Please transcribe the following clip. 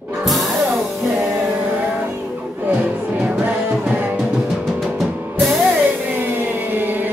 I don't care. Makes me a redneck. Bury me.